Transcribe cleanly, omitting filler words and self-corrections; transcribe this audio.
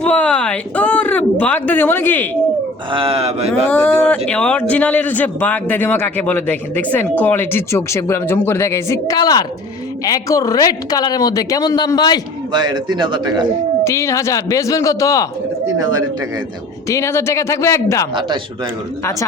ভাই, ওর বাগদাদি মানে কি? হ্যাঁ ভাই, বাগদাদি। অরিজিনাল এটা হচ্ছে বাগদাদি মা কাকে বলে দেখেন, দেখছেন কোয়ালিটি, চোখ শেপগুলো আমি জুম করে দেখাইছি, কালার রেড কালারের মধ্যে। কেমন দাম ভাই? ভাই, এটা 3000 টাকা। 3000। বেচবেন কত? এটা 3000 টাকায় থাকবো। 3000 টাকা থাকবে একদম। 2800 টাকা করে দেন। আচ্ছা।